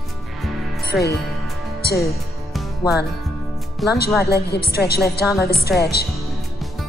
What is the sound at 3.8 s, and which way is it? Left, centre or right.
Speech, centre.